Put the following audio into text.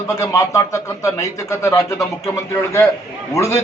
ಬಗ್ಗೆ ಮಾತನಾಡ್ತಕ್ಕಂಥ ನೈತಿಕತೆ ರಾಜ್ಯದ ಮುಖ್ಯಮಂತ್ರಿಗಳಿಗೆ ಉಳಿದ.